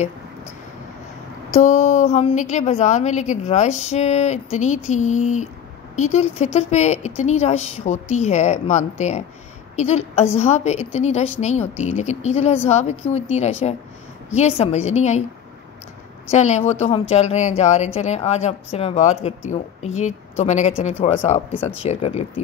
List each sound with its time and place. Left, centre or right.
1.5 s speech: left
16.3 s speech: left